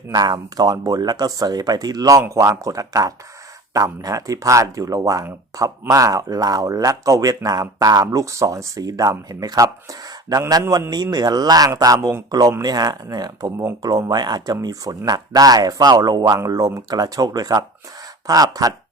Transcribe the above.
นามตอนบนแล้วก็เสยไปที่ล่องความกดอากาศ ต่ำนะฮะที่พาดอยู่ระหว่างพม่าลาวและก็เวียดนามตามลูกศรสีดำเห็นไหมครับ ดังนั้นวันนี้เหนือล่างตามวงกลมนี่ฮะเนี่ยผมวงกลมไว้อาจจะมีฝนหนักได้เฝ้าระวังลมกระโชกด้วยครับ ภาพถัด